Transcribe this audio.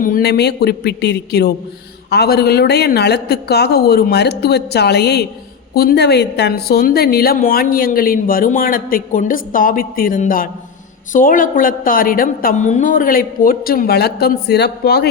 முன்னமே குறிப்பிட்டிருக்கிறோம். அவர்களுடைய நலத்துக்காக ஒரு மருத்துவச் சாலையை குந்தவை தன் சொந்த நில மானியங்களின் வருமானத்தைக் கொண்டு ஸ்தாபித்திருந்தாள். சோழ குலத்தாரிடம் தம் முன்னோர்களைப் போற்றும் வழக்கம் சிறப்பாக.